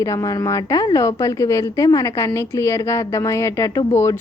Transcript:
అనమాట. లోపలికి వెళ్తే మనకు అన్ని క్లియర్గా అర్థమయ్యేటట్టు బోర్డ్స్.